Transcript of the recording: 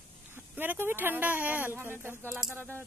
मेरे को भी ठंडा है हल्का हल्का। गला दर्द।